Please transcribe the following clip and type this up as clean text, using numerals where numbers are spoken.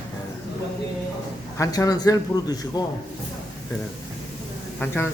반찬은 셀프로 드시고, 네. 반찬은.